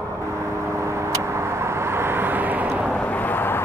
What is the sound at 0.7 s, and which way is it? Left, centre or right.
Vehicle, right.